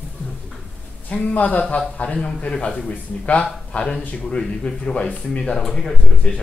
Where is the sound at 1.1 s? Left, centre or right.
Left.